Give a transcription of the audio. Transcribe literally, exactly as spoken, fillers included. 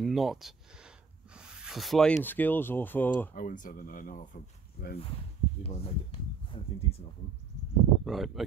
Not for flying skills or for... I wouldn't sell them, no, not for then you won't make it anything decent of them. Right, okay.